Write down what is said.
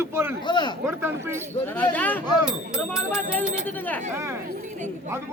பொருள் கொடுத்து அனுப்பி. ராஜா, பிரமாதமா செய்து நிறுத்திட்டுங்க. அது.